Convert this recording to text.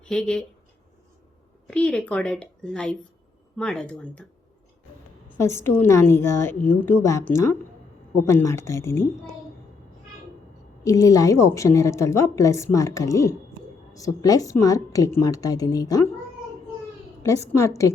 ಹೇಗೆ pre recorded live ಮಾಡೋದು ಅಂತ. ಫಸ್ಟು ನಾನೀಗ ಯೂಟ್ಯೂಬ್ ಆ್ಯಪ್ನ ಓಪನ್ ಮಾಡ್ತಾಯಿದ್ದೀನಿ. ಇಲ್ಲಿ ಲೈವ್ ಆಪ್ಷನ್ ಇರುತ್ತಲ್ವ plus ಮಾರ್ಕಲ್ಲಿ, so plus mark click ಮಾಡ್ತಾಯಿದ್ದೀನಿ. ಈಗ plus mark click.